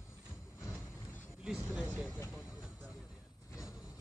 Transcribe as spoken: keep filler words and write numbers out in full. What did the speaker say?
Illustré ces efforts que vous avez réalisés.